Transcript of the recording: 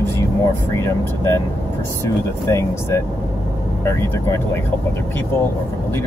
You more freedom to then pursue the things that are either going to like help other people or from a leadership.